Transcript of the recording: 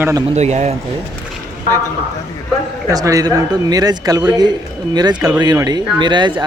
ನೋಡೋಣ ಮುಂದೆ ಹೋಗಿ ಯಾವ ಅಂತೇಳಿ. ಎಸ್ ನೋಡಿ, ಇದು ಬಂದ್ಬಿಟ್ಟು ಮಿರಜ್ ಕಲಬುರಗಿ, ಮಿರಜ್ ಕಲಬುರಗಿ ನೋಡಿ, ಮಿರಜ್.